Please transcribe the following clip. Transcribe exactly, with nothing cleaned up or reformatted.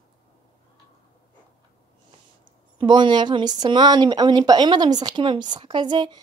בואו נלך למשחק. אני, אני, אם אתם משחקים במשחק הזה,